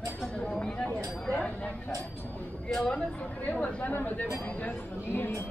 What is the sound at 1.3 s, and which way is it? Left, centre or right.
Clink, left.